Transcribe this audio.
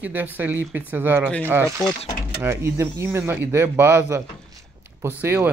Де все ліпиться зараз, Відкриємо а капот. Іменно іде база посилена.